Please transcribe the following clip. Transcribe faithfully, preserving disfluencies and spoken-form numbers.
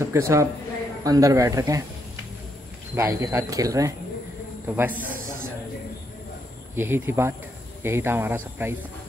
सबके सब अंदर बैठ रखे हैं, भाई के साथ खेल रहे हैं। तो बस यही थी बात, यही था हमारा सरप्राइज़।